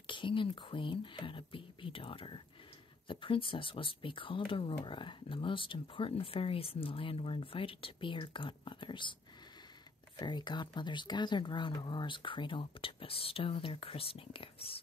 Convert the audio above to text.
King and queen had a baby daughter. The princess was to be called Aurora, and the most important fairies in the land were invited to be her godmothers. The fairy godmothers gathered round Aurora's cradle to bestow their christening gifts.